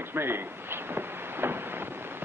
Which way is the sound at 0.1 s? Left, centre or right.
Right.